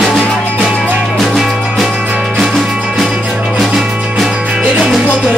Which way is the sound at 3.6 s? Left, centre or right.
Centre.